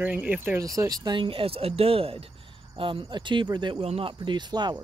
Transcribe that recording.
If there's a such thing as a dud, a tuber that will not produce flowers.